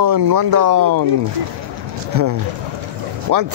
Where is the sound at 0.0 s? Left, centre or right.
Right.